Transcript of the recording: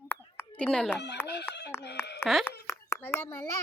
ತಿನ್ನಲ್ವಾ? ಹಾಂ. ಮಲ ಮಲ.